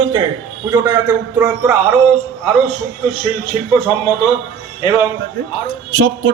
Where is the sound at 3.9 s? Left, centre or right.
Centre.